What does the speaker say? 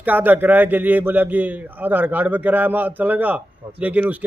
आधा किराए के लिए बोला कि आधार कार्ड में किराया चलेगा। लेकिन उसके।